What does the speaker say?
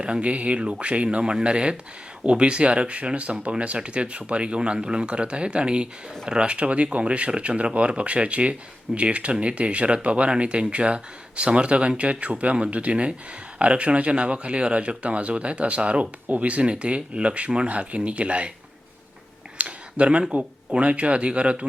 जरांगे हे लोकशाही न मानणारे आहेत. ओबीसी आरक्षण संपवण्यासाठी ते सुपारी घेऊन आंदोलन करत आहेत आणि राष्ट्रवादी काँग्रेस शरदचंद्र पवार पक्षाचे ज्येष्ठ नेते शरद पवार आणि त्यांच्या समर्थकांच्या छुप्या मदतीने आरक्षणाच्या नावाखाली अराजकता माजवत आहेत, असा आरोप ओबीसी नेते लक्ष्मण हाकेंनी केला आहे. दरम्यान कोणाच्या अधिकारातून